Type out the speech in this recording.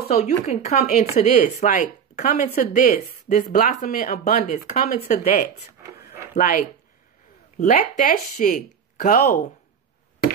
So you can come into this, like, come into this blossoming abundance, come into that. Like, let that shit go.